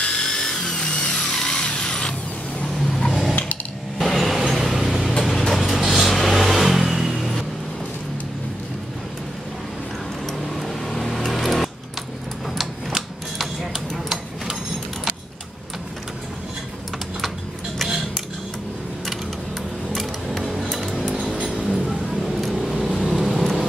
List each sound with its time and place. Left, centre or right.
0.0 s tools: centre
1.1 s vehicle: centre
1.7 s drill: left
2.7 s vehicle: centre
3.1 s mechanisms: centre
4.0 s train: centre
5.5 s music: centre
5.8 s vehicle: centre
10.5 s a sound: centre
12.5 s typewriter: centre
13.7 s tick-tock: centre
21.0 s music: centre
21.6 s vehicle: centre